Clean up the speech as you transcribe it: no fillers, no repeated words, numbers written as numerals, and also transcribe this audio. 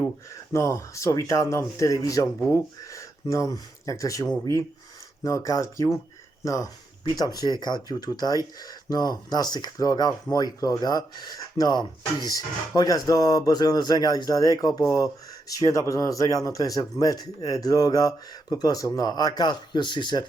No, z owitalną telewizją W, no, jak to się mówi, no, Karpiu, no, witam cię, Karpiu, tutaj, no, w naszych progach, w moich progach, no, widzisz, chociaż do Bożego Narodzenia jest daleko, bo święta Bożego Narodzenia, no to jest w metr droga, po prostu, no, a Karpiu przyszedł.